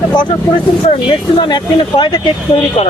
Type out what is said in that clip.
কঠোর পরিশ্রম করে ম্যাক্সিমাম একদিনে কয়টা কেক তৈরি করা?